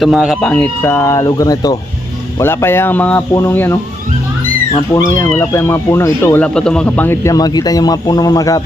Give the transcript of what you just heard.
Ito mga kapangit sa lugar na ito. Wala pa yung mga punong yan, oh. Mga puno yan, wala pa yung mga puno. Ito, wala pa ito mga kapangit yan. Makita niyo mga puno mga.